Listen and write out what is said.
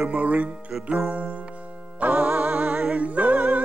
Skidamarink-a-doo. I love.